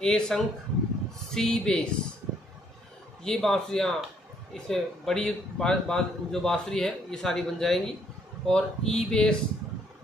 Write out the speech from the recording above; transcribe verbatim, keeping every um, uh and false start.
ए शंख, सी बेस, ये बांसुरियाँ इसमें बड़ी बा, बा, जो बांसुरी है ये सारी बन जाएंगी। और ई बेस।